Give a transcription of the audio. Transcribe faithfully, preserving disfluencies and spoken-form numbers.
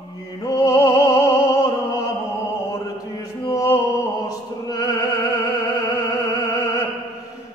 In hora mortis nostrae.